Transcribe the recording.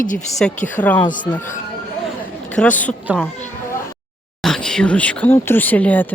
Видів всяких разных. Красота. Так, Юрочка, ну труселя я.